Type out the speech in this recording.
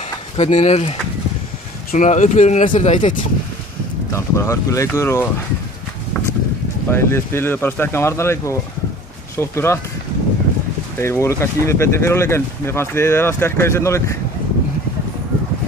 Hvernig er svona upplifunin eftir þetta 1-1? Þetta er alltaf bara hörkuleikur og bæði lið spiluðu bara sterkan varnarleik og sóttu hratt. Þeir voru kannski yfir betri fyrri hálfleik en mér fannst liðið vera sterkari í seinni hálfleik.